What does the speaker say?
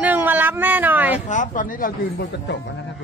หนึ่งมารับแม่หน่อย ครับ ตอนนี้เรายืนบนกระจกแล้วนะครับ